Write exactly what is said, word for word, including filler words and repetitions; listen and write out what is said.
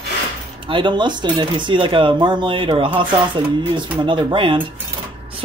Item list, and if you see like a marmalade or a hot sauce that you use from another brand,